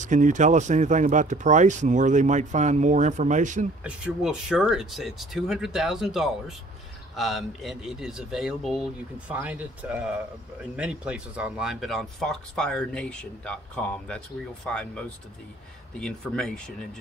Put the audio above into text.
Can you tell us anything about the price and where they might find more information? Sure, well, sure. It's $200,000, and it is available. You can find it in many places online, but on foxfirenation.com. That's where you'll find most of the information. And